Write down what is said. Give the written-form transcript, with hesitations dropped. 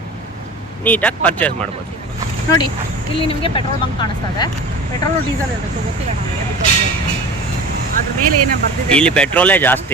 ನೀಟಾಗಿ ಪರ್ಚೇಸ್ ಮಾಡ್ಬೋದು. ನೋಡಿ, ಇಲ್ಲಿ ನಿಮಗೆ ಪೆಟ್ರೋಲ್ ಬಂಕ್ ಕಾಣಿಸ್ತಾ ಇದೆ. ಪೆಟ್ರೋಲ್, ಡೀಸೆಲ್ ಇರಬೇಕು, ಗೊತ್ತಿಲ್ಲ ನಮಗೆ, because ಅದ್ರ ಮೇಲೆ ಏನೋ ಬರ್ದಿದೆ. ಇಲ್ಲಿ ಪೆಟ್ರೋಲೇ ಜಾಸ್ತಿ.